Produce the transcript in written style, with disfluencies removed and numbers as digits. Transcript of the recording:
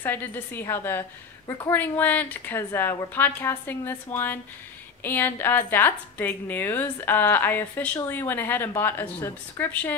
Excited to see how the recording went because we're podcasting this one. And that's big news. I officially went ahead and bought a subscription.